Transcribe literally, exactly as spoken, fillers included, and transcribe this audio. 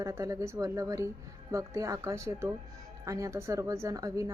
आता लगेच वल्लभरी बघते, आकाश येतो आणि आता सर्वजण अविनाश.